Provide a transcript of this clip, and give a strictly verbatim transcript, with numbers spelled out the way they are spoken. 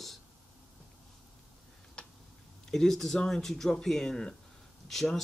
It is designed to drop in just